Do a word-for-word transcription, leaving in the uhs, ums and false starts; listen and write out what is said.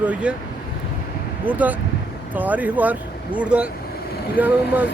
Bölge. Burada tarih var. Burada inanılmaz.